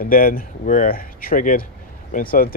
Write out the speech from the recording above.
And then we're triggered when certain